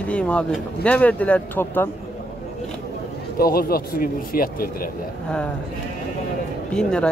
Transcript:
Bileyim abi. Ne verdiler toptan? 930 gibi bir fiyat verdiler ya. He. 1000 lira.